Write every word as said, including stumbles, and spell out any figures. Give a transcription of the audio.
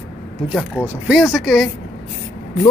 muchas cosas. Fíjense que no